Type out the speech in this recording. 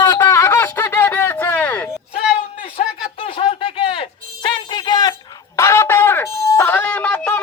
আগস্টে দিয়ে দিয়েছে। সেই 1971 সাল থেকে সিন্ডিকেট ভারতের দালালির মাধ্যমে।